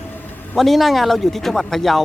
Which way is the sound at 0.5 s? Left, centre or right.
Centre.